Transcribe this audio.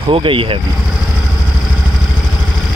हो गई है अभी।